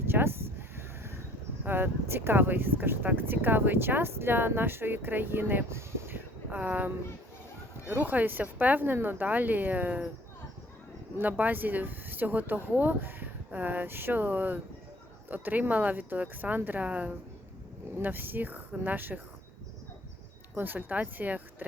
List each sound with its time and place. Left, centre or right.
0.1 s a sound: right
0.8 s neigh: right
1.6 s speech: right
6.0 s vehicle: right
6.5 s a woman's voice: right
11.2 s a woman's voice: right
20.6 s speech: right